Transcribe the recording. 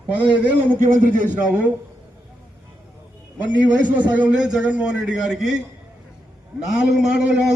15 ఏళ్ళ ముఖ్యమంత్రి చేసినావు. మరి నీ వయసులో సగం లేదు జగన్మోహన్ రెడ్డి గారికి. నాలుగు మాటలు కాదు.